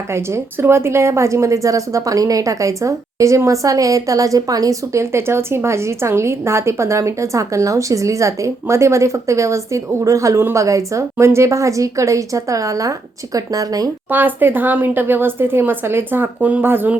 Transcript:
टाकायचे. सुरुवातीला या भाजीमध्ये जरा सुद्धा पाणी नाही टाकायचं. हे जे मसाले आहेत त्याला जे पाणी सुटेल त्याच्यावरच ही भाजी चांगली 10 ते 15 मिनिटं झाकण लावून शिजली जाते. मध्ये मध्ये फक्त व्यवस्थित उघडून हलवून बघायचं, म्हणजे भाजी कढईच्या तळाला चिकटणार नाही. 5 ते 10 मिनिटं व्यवस्थित हे मसाले झाकून भाजून.